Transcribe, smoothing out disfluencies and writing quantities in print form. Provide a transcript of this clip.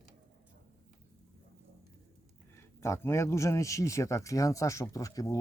Так, ну я дуже не чисть, я так сліганця, щоб трошки було.